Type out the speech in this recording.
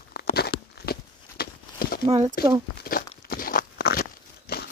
Come on, let's go.